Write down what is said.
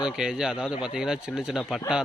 KG. அதாவது பார்த்தீங்கன்னா சின்ன சின்ன பட்டா.